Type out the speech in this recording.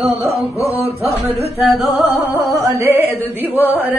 Law korta min û te da lê du dîwar.